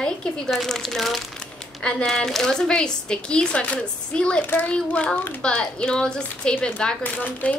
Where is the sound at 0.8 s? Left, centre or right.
Centre; by 7.6 s left.